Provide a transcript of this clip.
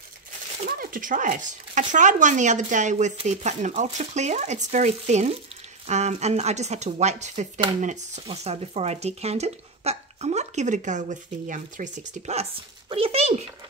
I might have to try it. I tried one the other day with the Platinum UltraClear. It's very thin, and I just had to wait 15 minutes or so before I decanted. But I might give it a go with the 360 Plus. What do you think?